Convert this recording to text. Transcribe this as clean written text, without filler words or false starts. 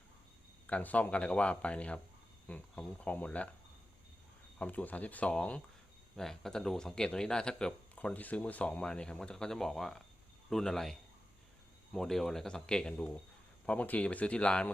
การซ่อมกันอะไรก็ว่าไปนี่ครับความคุ้มครองหมดแล้ว ความจุ 32นะก็จะดูสังเกตตรงนี้ได้ถ้าเกิดคนที่ซื้อมือสองมาเนี่ยครับก็จะบอกว่ารุ่นอะไร โมเดลอะไรก็สังเกตกันดู เพราะบางทีไปซื้อที่ร้าน